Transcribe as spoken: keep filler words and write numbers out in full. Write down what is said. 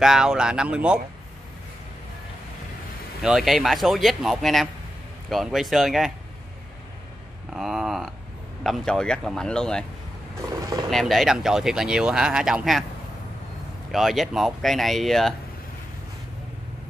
Cao là năm mươi mốt. Rồi cây mã số Z một nha anh em. Rồi anh quay sơn cái. Đó, đâm chồi rất là mạnh luôn rồi. Anh em để đâm chồi thiệt là nhiều hả hả chồng ha. Rồi Z một cây này.